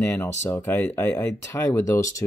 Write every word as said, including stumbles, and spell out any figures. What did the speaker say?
Nano Silk. I, I, I tie with those two.